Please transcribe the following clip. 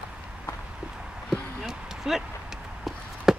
Nope. Foot.